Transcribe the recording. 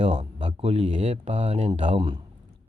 막걸리에 빻아낸 다음.